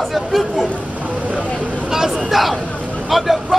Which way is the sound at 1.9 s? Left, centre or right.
Centre.